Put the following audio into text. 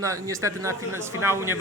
Niestety z finału nie.